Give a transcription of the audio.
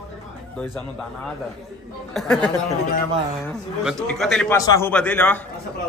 2 anos dá nada. Não, né, mano? Enquanto ele passa o arroba dele, ó.